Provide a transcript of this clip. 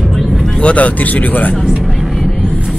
हो त त्रिशुली खोला।